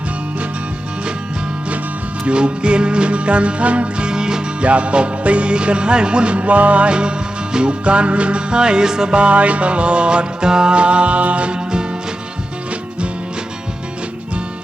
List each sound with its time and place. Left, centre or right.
2.2 s music: right
4.0 s music: centre
4.6 s music: right